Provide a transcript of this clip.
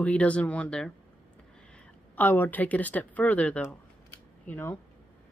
He doesn't want there. I will take it a step further, though, you know.